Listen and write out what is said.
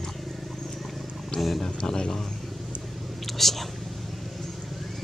Này, đang phá đây lo.